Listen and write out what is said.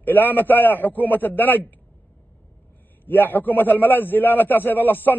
إلى متى يا حكومة الدنج، يا حكومة الملز، إلى متى سيظل الصمت؟